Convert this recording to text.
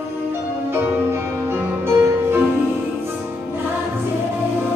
He's not dead.